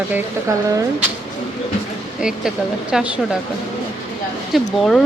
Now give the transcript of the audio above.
একটা কালার, একটা কালার 400 টাকা। যে বড়।